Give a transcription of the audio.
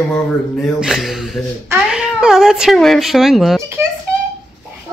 Come over and nailed me with her head. I know. Well, that's her way of showing love. Did you kiss me?